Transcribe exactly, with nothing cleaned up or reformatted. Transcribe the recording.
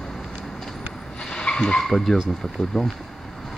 Двухподъездный такой дом.